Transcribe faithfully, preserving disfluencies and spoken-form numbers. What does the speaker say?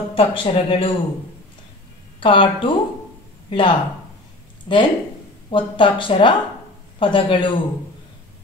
ಒತ್ತಕ್ಷರಗಳು ಕಾಟು ಳ. Then ಒತ್ತಾಕ್ಷರ ಪದಗಳು.